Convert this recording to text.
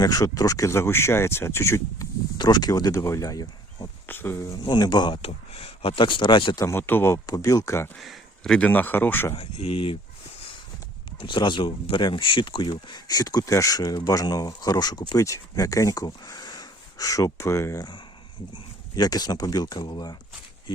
Якщо трошки загущається, чуть-чуть трошки води додаю. От, ну, небагато. А так старайся, там готова побілка, рідина хороша, і зразу беремо щіткою. Щітку теж бажано хорошу купити, м'якеньку, щоб якісна побілка була.